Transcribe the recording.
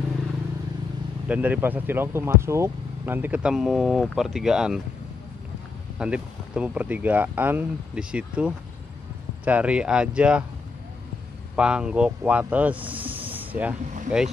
Dan dari Pasar Cilowong tuh masuk, nanti ketemu pertigaan. Nanti ketemu pertigaan, di situ cari aja Panggok Wates ya guys.